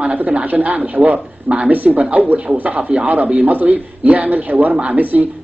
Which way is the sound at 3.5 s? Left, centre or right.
Right.